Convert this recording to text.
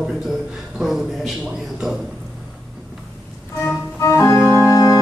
To play the national anthem.